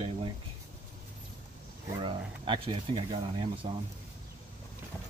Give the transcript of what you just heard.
Link. Or actually, I think I got it on Amazon.